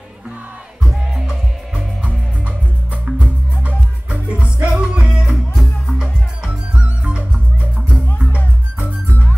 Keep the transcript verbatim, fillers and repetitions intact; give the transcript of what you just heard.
It's going.